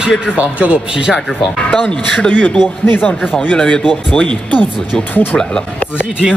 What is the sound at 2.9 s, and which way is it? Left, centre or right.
Speech, left.